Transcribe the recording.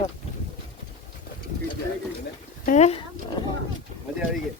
હે? મજા આવી ગઈ.